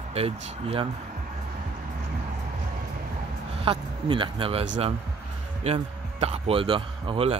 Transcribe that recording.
Egy ilyen, hát minek nevezzem, ilyen tápolda, ahol lehet.